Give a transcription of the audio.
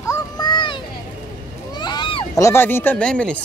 Ô, mãe! Ela vai vir também, Melissa.